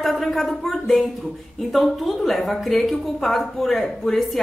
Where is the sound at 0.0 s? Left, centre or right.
Centre.